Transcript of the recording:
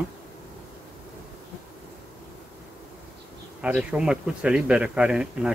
Are și o mătcuță liberă care în